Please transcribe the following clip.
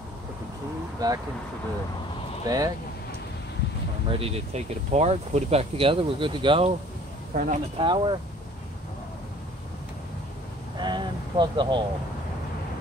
Put the key back into the bag. I'm ready to take it apart, put it back together. We're good to go. Turn on the power and plug the hole.